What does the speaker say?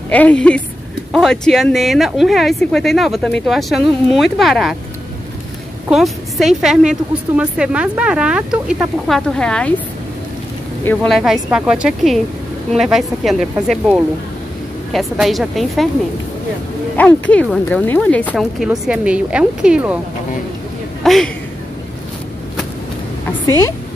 É isso. Ó, tia Nena, R$ 1,59. Eu também tô achando muito barato. Sem fermento costuma ser mais barato e tá por R$ 4. Eu vou levar esse pacote aqui. Vamos levar isso aqui, André, pra fazer bolo. Que essa daí já tem fermento. É 1 quilo, André? Eu nem olhei se é 1 quilo ou se é meio. É 1 quilo, ó. Assim?